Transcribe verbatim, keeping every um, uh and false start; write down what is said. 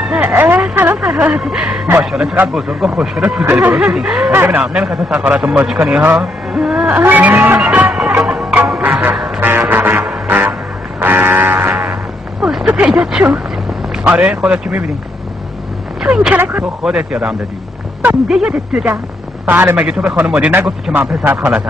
سلام فرهاد. ماشاءالله چقدر بزرگ و خوشگل و تو دل برو شدی. ببینم نمی‌خوای پسر خالتو ماچ کنی ها؟ باز تو پیدا شد. آره خودت چی می‌بینی؟ تو این کلک تو خودت یادم دادی. بنده یادت دادم. بله مگه تو به خانم مدیر نگفتی که من پسر خالتم؟